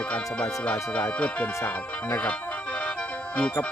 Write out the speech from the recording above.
การสบายสบายสบายเพื่อเพื่อนสาวนะครับ อยู่กับ